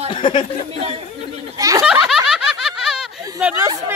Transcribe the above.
Na 2.